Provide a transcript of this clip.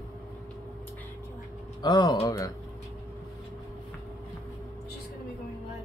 Oh, okay. She's gonna be going live.